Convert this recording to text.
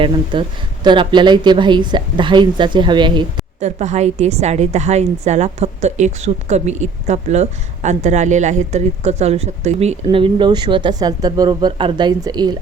नंतर तर आपल्याला इथे भाई 10 इंचाचे हवे आहेत. तर पहा, इथे 10.5 इंचाला फक्त एक सूत कमी इतकं आपलं अंतर आलेलं आहे. तर इतकं चालू शकतं. मी नवीन ब्लाऊज शिवत असाल तर बरोबर अर्धा इंच येईल.